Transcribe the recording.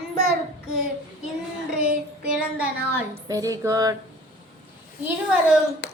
நண்பருக்கு இன்று பிறந்த நாள். Very good. இருவரும்.